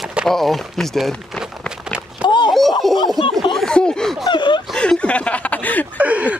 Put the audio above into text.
Uh-oh, he's dead. Oh!